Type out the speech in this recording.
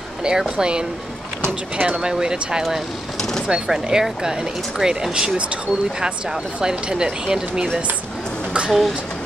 An airplane in Japan on my way to Thailand with my friend Erica in 8th grade, and she was totally passed out. The flight attendant handed me this cold